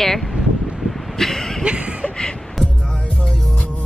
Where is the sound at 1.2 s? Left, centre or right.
Centre.